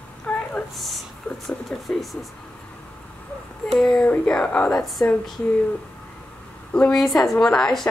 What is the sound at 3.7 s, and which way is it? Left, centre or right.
A woman's voice, centre.